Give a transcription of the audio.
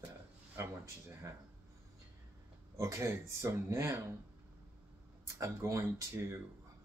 That I want you to have. Okay, so now I'm going to